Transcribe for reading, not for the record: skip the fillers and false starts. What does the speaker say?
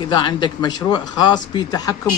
إذا عندك مشروع خاص بتحكم.